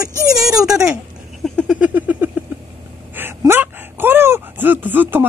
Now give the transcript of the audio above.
意味ないの歌で。な、これをずっとずっと。